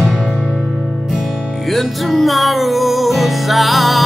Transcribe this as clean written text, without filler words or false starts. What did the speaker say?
And tomorrow's